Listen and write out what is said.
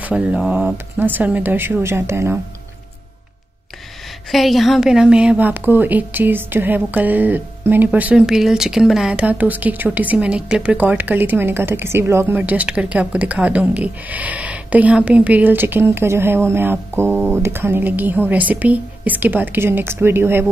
अल्लाह, इतना सर में दर्द शुरू हो जाता है ना। खैर यहाँ पे ना मैं अब आपको एक चीज़ जो है वो कल मैंने परसों इम्पीरियल चिकन बनाया था तो उसकी एक छोटी सी मैंने क्लिप रिकॉर्ड कर ली थी। मैंने कहा था किसी व्लॉग में एडजस्ट करके आपको दिखा दूँगी। तो यहाँ पे इम्पीरियल चिकन का जो है वो मैं आपको दिखाने लगी हूँ रेसिपी। इसके बाद की जो नेक्स्ट वीडियो है वो।